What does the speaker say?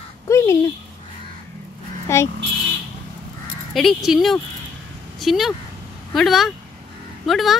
കുയ് മിന്നു. Hi. എടി ചിന്നു, ചിന്നു ഇങ്ങോട്ട് വാ, ഇങ്ങോട്ട് വാ.